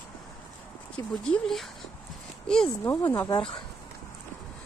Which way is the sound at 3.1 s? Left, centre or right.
Left.